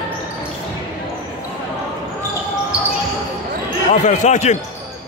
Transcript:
Aferin, sakin.